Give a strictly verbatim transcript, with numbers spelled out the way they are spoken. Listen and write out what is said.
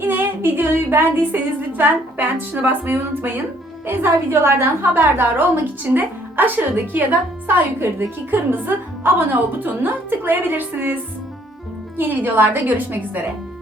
Yine videoyu beğendiyseniz lütfen beğen tuşuna basmayı unutmayın. Benzer videolardan haberdar olmak için de aşağıdaki ya da sağ yukarıdaki kırmızı abone ol butonunu tıklayabilirsiniz. Yeni videolarda görüşmek üzere.